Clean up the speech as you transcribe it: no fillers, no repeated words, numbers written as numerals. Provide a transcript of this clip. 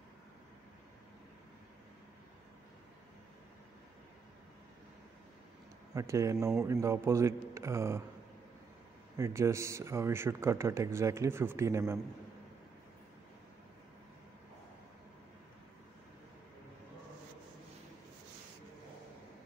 Okay, now in the opposite edges we should cut at exactly 15 millimeters.